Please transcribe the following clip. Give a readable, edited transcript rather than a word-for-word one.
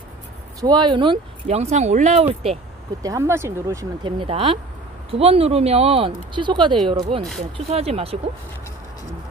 좋아요는 영상 올라올 때 그때 한 번씩 누르시면 됩니다. 두 번 누르면 취소가 돼요, 여러분. 그냥 취소하지 마시고.